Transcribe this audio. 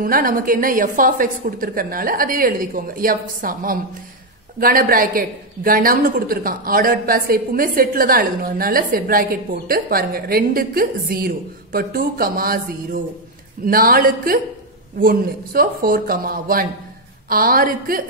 நமக்கு என்ன F of X கொடுத்திருக்கறனால அதையே எழுதிக்கோங்க. எஃப் சமம் கண பிராக்கெட் கணம்னு கொடுத்திருக்கான். ஆர்டர்ட் பேர்ஸ்ல எப்பவுமே செட்ல தான் எழுதணும். அதனால செட் பிராக்கெட் போட்டு பாருங்க, 2க்கு 0, இப்போ 2, 0, 4க்கு 1, ஸோ 4, 1, 6க்கு.